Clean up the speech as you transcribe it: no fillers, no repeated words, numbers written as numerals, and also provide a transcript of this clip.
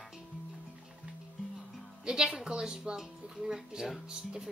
They're different colours as well. They can represent different.